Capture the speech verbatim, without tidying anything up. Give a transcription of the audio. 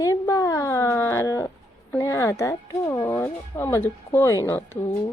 બાર અને આ હતા ઢોર. આ બાજુ કોઈ નહોતું.